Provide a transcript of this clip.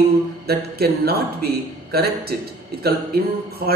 That cannot be corrected. It's called incorrigible.